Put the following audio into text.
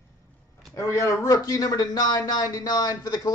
And we got a rookie number to 999 for the